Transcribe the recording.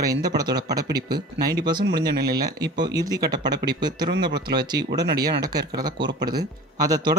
இந்த படத்தோட படப்பிடிப்பு 90% முடிஞ்ச நிலையில் இப்போ இறுதிக்கட்ட படப்பிடிப்பு திருவனந்தபுரத்தில் வச்சு உடனடியாக நடக்க இருக்கிறதா கூறப்படுது. அதை தொடர்ந்து.